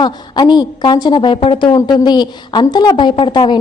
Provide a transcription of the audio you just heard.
అని కాంచన భయపడుతూ ఉంటుంది. అంతలా భయపడతావేంటి?